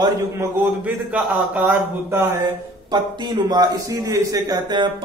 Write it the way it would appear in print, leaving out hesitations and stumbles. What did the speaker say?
और युग्मकोद्भिद का आकार होता है पत्ती नुमा, इसीलिए इसे कहते हैं।